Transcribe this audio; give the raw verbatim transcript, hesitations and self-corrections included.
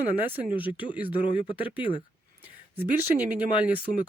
Нанесенню життю і здоров'ю потерпілих. Збільшені мінімальні суми.